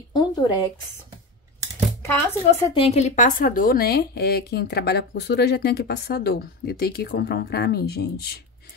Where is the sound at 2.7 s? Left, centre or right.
Left.